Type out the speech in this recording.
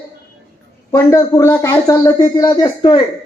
पंढरपूरला काय चाललं ते तिला दिसतोय.